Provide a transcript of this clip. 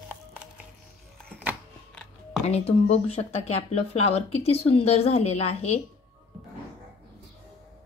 आणि तुम्ही बघू शकता की आपलं फ्लावर किती सुंदर झालेलं आहे.